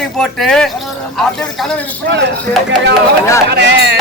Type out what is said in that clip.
போட்டு அப்படியே கணவன்.